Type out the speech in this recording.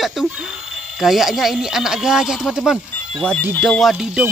Tuh. Kayaknya ini anak gajah teman-teman. Wadidaw, wadidaw,